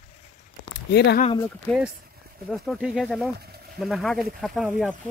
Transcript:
ये रहा हम लोग का फेस। तो दोस्तों ठीक है, चलो मैं नहा के दिखाता हूँ अभी आपको।